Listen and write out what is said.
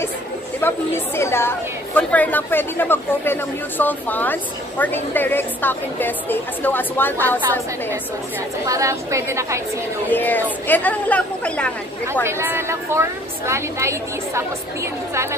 Di ba, Miss Sila, confirm lang pwede na mag-open ng mutual funds or indirect stock investing as low as 1,000 pesos. Yan. So parang pwede na kahit sino. Yes. And ano lang po kailangan? Requirements? Ang kailangan lang forms, valid IDs, tapos TIN. Sana.